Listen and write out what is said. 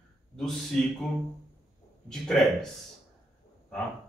Do ciclo de Krebs. Tá?